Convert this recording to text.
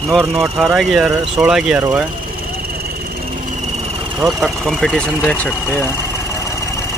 नौ 9 18 gear 16 gear हुआ है। Rohtak competition देख सकते हैं।